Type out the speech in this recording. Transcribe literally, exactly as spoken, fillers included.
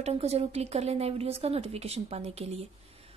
Button को जरूर click कर लें नए वीडियोस का नोटिफिकेशन पाने के लिए।